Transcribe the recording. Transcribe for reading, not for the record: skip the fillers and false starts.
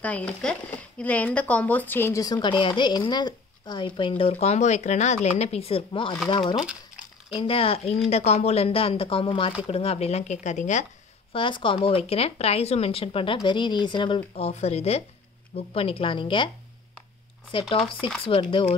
தான் இருக்குது. இதில் எந்த காம்போஸ் சேஞ்சஸும் கிடையாது. என்ன இப்போ இந்த ஒரு காம்போ வைக்கிறேன்னா அதில் என்ன பீஸ் இருக்குமோ அதுதான் வரும். இந்த காம்போலேருந்து அந்த காம்போ மாற்றி கொடுங்க அப்படிலாம் கேட்காதீங்க. ஃபர்ஸ்ட் காம்போ வைக்கிறேன், ப்ரைஸும் மென்ஷன் பண்ணுறேன். Very reasonable offer இது, புக் பண்ணிக்கலாம் நீங்கள். செட் ஆஃப் 6 வருது.